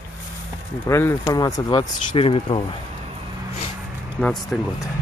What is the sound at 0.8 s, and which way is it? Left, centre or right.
Speech, centre.